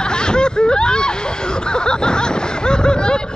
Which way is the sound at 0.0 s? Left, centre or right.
Left.